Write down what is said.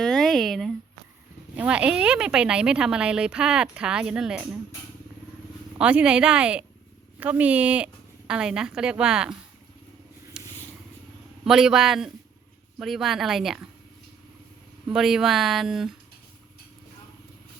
ยนะ ยังว่า เอ๊ะไม่ไปไหนไม่ทำอะไรเลยพาดขาอยู่นั่นแหละนะ อ๋อที่ไหนได้ เขามีอะไรนะเขาเรียกว่า บริวาร บริวารอะไรเนี่ย บริวาร